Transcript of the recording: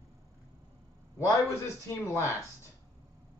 Why was his team last?